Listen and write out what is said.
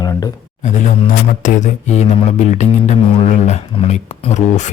അതിലൊന്നാമത്തേത് ഈ നമ്മളെ ബിൽഡിങ്ങിന്റെ മുകളിലുള്ള നമ്മൾ ഈ റൂഫിൽ.